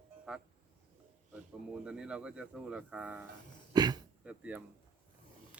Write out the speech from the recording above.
พัก เปิดประมูลตอนนี้เราก็จะสู้ราคา เพื่อเตรียม